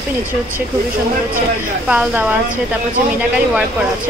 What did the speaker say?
নিচে হচ্ছে খুবই সুন্দর হচ্ছে পাল দেওয়া আছে, তারপর হচ্ছে মিনাকারি ওয়ার্ক করা আছে।